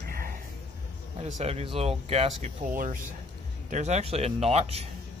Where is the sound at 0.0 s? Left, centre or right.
Right.